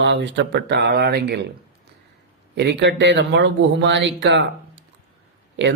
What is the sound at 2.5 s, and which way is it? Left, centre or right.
A man's voice, right.